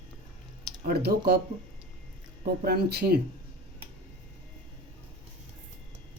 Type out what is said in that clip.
અડધો કપ ટોપરાનું છીણ.